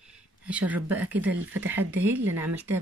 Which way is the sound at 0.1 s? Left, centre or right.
Centre.